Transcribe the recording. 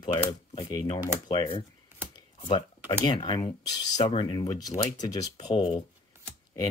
Player, like a normal player. But again, I'm stubborn and would like to just pull an